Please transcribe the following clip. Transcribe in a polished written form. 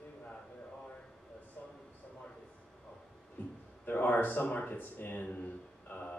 Do have, there are some markets. Oh. There are some markets in.